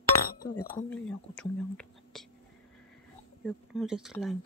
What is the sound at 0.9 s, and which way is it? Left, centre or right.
Speech, centre.